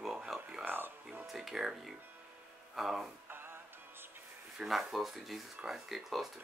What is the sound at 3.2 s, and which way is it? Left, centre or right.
Music, right.